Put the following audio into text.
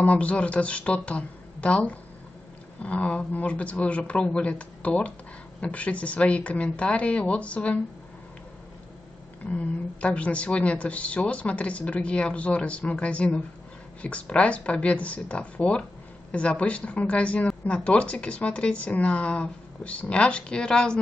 Обзор этот что-то дал. Может быть, вы уже пробовали этот торт. Напишите свои комментарии, отзывы. Также на сегодня это все. Смотрите другие обзоры из магазинов Fix Price, Победа, Светофор, из обычных магазинов. На тортики смотрите, на вкусняшки разные.